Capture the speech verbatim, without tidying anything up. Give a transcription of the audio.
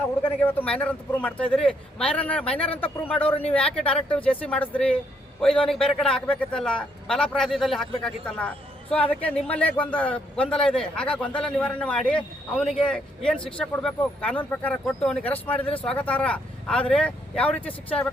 ಹುಡುಗನಿಗೆ ಇವತ್ತು ಮೈನರ್ ಅಂತ ಪ್ರೂವ್ ಮಾಡ್ತಾ ಇದ್ರಿ. ಮೈನರ್ ಮೈನರ್ ಅಂತ ಪ್ರೂವ್ ಮಾಡೋರು ನೀವು ಯಾಕೆ direct J C ಮಾಡಿಸ್ದ್ರಿ? ಒಯ್ದು ಅವನಿಗೆ ಬೇರೆ ಕಡೆ ಹಾಕ್ಬೇಕಿತ್ತಲ್ಲ, ಬಲಾಪರಾಧದಲ್ಲಿ ಹಾಕ್ಬೇಕಾಗಿತ್ತಲ್ಲ. ಸೊ ಅದಕ್ಕೆ ನಿಮ್ಮಲ್ಲೇ ಗೊಂದ ಗೊಂದಲ ಇದೆ. ಆಗ ಗೊಂದಲ ನಿವಾರಣೆ ಮಾಡಿ ಅವನಿಗೆ ಏನು ಶಿಕ್ಷೆ ಕೊಡಬೇಕು ಕಾನೂನು ಪ್ರಕಾರ ಕೊಟ್ಟು ಅವನಿಗೆ ಅರೆಸ್ಟ್ ಮಾಡಿದ್ರೆ ಸ್ವಾಗತಾರ್ಹ. ಆದರೆ ಯಾವ ರೀತಿ ಶಿಕ್ಷೆ ಆಗ್ಬೇಕು?